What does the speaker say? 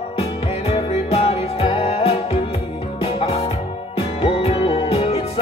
And everybody's happy. Whoa. It's